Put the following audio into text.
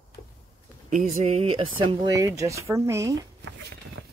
Easy assembly just for me.